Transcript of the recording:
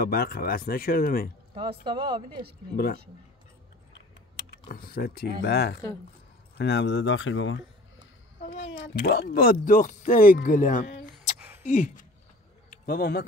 برق وصل نشده. تا صبا ولش کنیم. برا. ستی برق. نه، بذار داخل بابا. بابا، دختر گلم. ای. بابا، ما.